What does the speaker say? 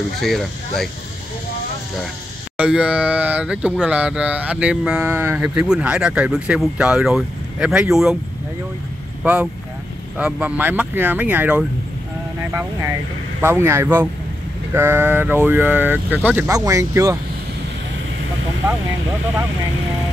Xe rồi đây. Rồi. Nói chung là anh em hiệp sĩ Huynh Hải đã kèm được xe vô trời rồi, em thấy vui không? Dạ vui. Phải không? Dạ. Mà mãi mất mấy ngày rồi? Nay 3-4 ngày. 3-4 ngày phải không? Rồi có trình báo công an chưa? Còn báo công an, bữa có báo công an.